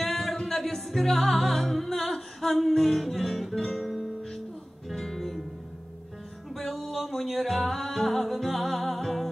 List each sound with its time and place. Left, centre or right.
0.0 s music: centre
6.5 s music: centre